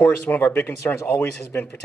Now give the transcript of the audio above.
Course, one of our big concerns always has been